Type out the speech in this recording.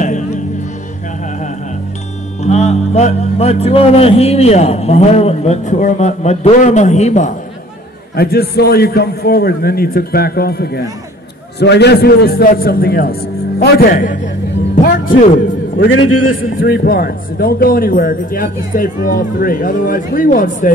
Madhura Mahima. Madhura Mahima. I just saw you come forward and then you took back off again. So I guess we will start something else. Okay, part two. We're going to do this in three parts, so don't go anywhere because you have to stay for all three. Otherwise, we won't stay.